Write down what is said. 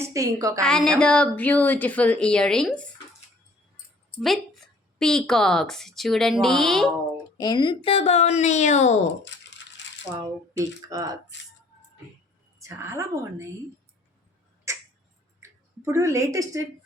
Next ఇంకొక Another beautiful earrings with peacocks. చూడండి ఎంత బాగున్నాయో. వావ్, పీకాక్స్ చాలా బాగున్నాయి. ఇప్పుడు లేటెస్ట్.